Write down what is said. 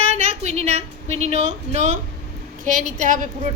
না কুইনি, না Queenie, no no, খেয়ে নিতে হবে পুরো।